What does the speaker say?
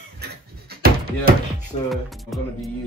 Yeah, so I'm gonna be using.